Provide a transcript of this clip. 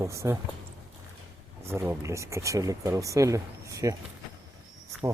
Все зроблять. Качелі, каруселі ще.